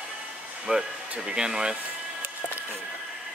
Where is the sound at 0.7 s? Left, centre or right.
Centre.